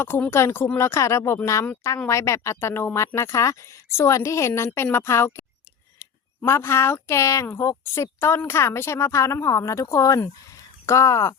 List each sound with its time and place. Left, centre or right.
0.3 s speech: left